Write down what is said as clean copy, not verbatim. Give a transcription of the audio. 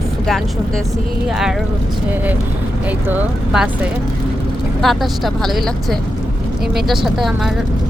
গান শুনতেছি আর হচ্ছে এই তো বাসে বাতাসটা ভালোই লাগছে। এই মেয়েটার সাথে আমার।